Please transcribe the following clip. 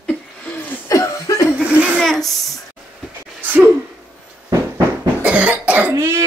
Kleenex.